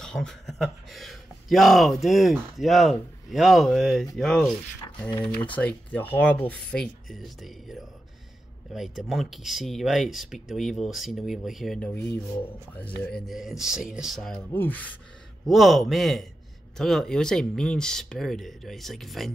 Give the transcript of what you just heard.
Tongue. Yo, dude, yo, yo, yo. And it's like the horrible fate is the, you know, right, the monkey see, right? Speak no evil, see no evil, hear no evil. As they're in the insane asylum. Oof. Whoa, man. Talk about, it was a mean-spirited, right? It's like vengeance.